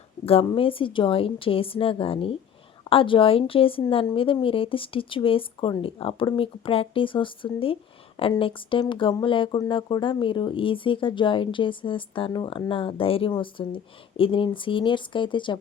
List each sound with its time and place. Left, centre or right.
0.3 s speech: left